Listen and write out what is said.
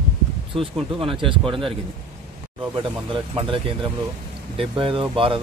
చూసుకుంటూ మనం చేసుకోవడం జరిగింది. రావుపేట మండల కేంద్రంలో 75వ భారత.